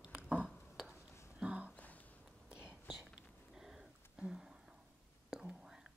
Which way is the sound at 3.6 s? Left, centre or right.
Centre.